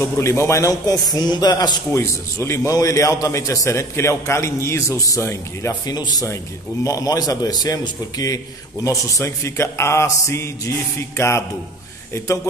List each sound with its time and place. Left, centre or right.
0.0 s a man's voice: left
1.1 s speech: left
2.0 s a man's voice: left
5.7 s speech: left
6.2 s a man's voice: left